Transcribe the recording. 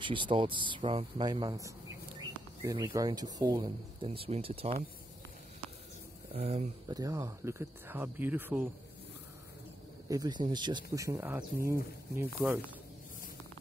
She starts around May month. Then we go into fall and then it's winter time. But yeah, look at how beautiful everything is just pushing out new growth.